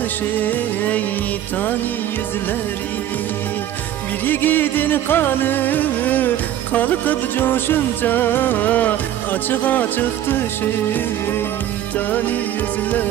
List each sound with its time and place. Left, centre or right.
0.4 s music: left
4.3 s music: left